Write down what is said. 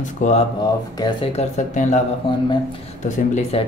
को आप ऑफ कैसे कर सकते हैं लावा फ़ोन में। तो सिंपली।